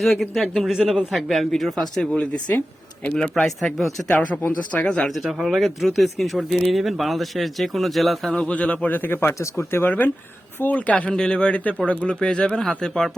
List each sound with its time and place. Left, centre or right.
0.0 s speech: centre
3.3 s speech: centre
4.4 s speech: left
5.0 s speech: centre
8.3 s speech: centre
8.9 s speech: left
9.4 s speech: left
9.8 s speech: left; by 13.1 s centre